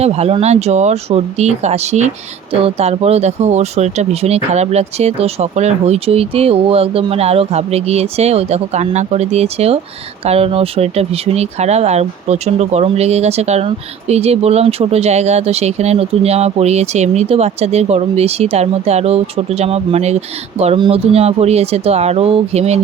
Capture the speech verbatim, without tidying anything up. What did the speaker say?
ভালো না, জ্বর, সর্দি, কাশি। তো তারপরেও দেখো ওর শরীরটা ভীষণই খারাপ লাগছে। তো সকলের হইচইতে ও একদম মানে আরও ঘাবড়ে গিয়েছে। ওই দেখো কান্না করে দিয়েছে ও, কারণ ওর শরীরটা ভীষণই খারাপ আর প্রচণ্ড গরম লেগে গেছে। কারণ এই যে বললাম ছোটো জায়গা, তো সেইখানে নতুন জামা পরিয়েছে। এমনি তো বাচ্চাদের গরম বেশি, তার মধ্যে আরও ছোটো জামা মানে গরম নতুন জামা পরিয়েছে, তো আরও ঘেমে।